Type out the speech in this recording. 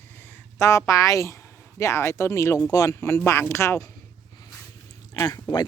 ต่อไป เดี๋ยวเอาไอ้ต้นนี้ลงก่อน มันบังเข้า อ่ะไว้